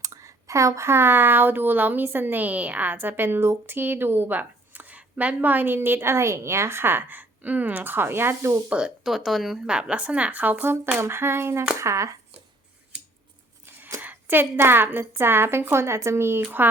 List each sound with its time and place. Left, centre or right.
0.0 s a sound: right
0.9 s speech: right
9.0 s speech: centre
9.6 s a woman's voice: centre; by 11.6 s right
11.8 s speech: right
13.7 s a sound: right
14.0 s speech: right